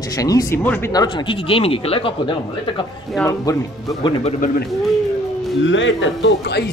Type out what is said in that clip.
Če še nisi, moraš biti naročen na Kiki Gaming, ker le kako delamo, glejte kako, ja. Brni, brni, brni, brni. Glejte to, kaj.